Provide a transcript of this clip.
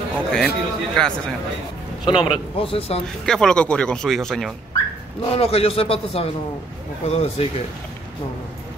Ok, gracias, señor. ¿Su nombre? José Santos. ¿Qué fue lo que ocurrió con su hijo, señor? No, lo que yo sepa, tú sabes, no puedo decir que... No.